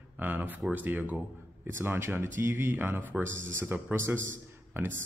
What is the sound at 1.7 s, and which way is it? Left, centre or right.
Speech, right.